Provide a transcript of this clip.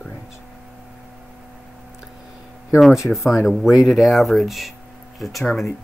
Grades. Here I want you to find a weighted average to determine the